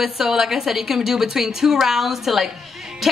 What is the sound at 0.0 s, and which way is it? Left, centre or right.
A woman's voice, centre.